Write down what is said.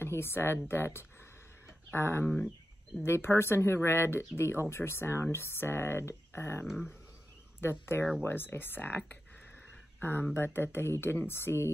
And he said that the person who read the ultrasound said that there was a sac, but that they didn't see